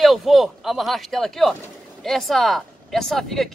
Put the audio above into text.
Eu vou amarrar as telas aqui, ó. Essa viga aqui.